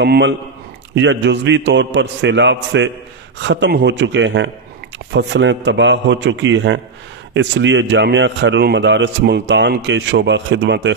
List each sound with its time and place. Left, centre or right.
0.0 s a man's voice: right